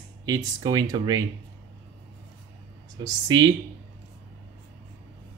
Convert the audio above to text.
It's going to rain. So C.